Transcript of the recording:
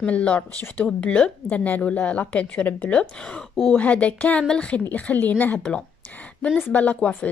من اللور شفتوه bleu، درنا له la peinture bleue، وهذا كامل خليناه blanc. بالنسبة la coiffeuse.